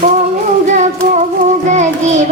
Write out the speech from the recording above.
പോവുക പോവുക.